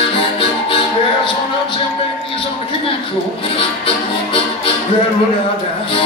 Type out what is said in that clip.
Yeah, sometimes them bad knees on to keep it cool. Yeah, look out now.